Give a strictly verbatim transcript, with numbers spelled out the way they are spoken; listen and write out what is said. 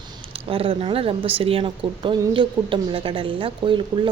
வர்றதுனால ரொம்ப சரியான கூட்டம். இங்கே கூட்டம் இல்லை கடலில், கோயிலுக்குள்ளே.